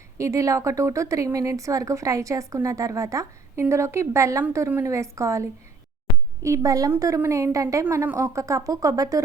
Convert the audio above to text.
ఇది ఇలా ఒక 2 to 3 minutes వరకు ఫ్రై చేసుకున్న తర్వాత ఇందులోకి బెల్లం తురుముని వేసుకోవాలి. ఈ బెల్లం తురుముని ఏంటంటే మనం ఒక కప్పు కొబ్బరి తురుము.